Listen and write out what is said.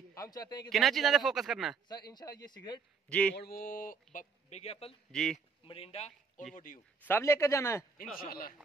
हम चाहते हैं कि किन्ना चीज़ों पे फोकस करना है? सर इंशाल्लाह ये सिगरेट जी और वो बिग एप्पल जी, मिरिंडा और वो ड्यू सब लेकर जाना है इंशाल्लाह।